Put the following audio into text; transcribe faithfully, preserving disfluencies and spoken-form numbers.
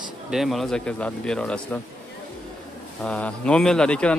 Bemalol zakazlarni bera olasizlar. Nomerlar ekran.